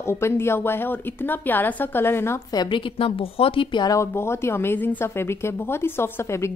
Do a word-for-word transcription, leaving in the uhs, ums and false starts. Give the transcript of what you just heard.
Open दिया हुआ है और इतना प्यारा सा कलर है ना, फैब्रिक इतना बहुत ही प्यारा और बहुत ही अमेजिंग सा फैब्रिक है, बहुत ही सॉफ्ट सा फैब्रिक।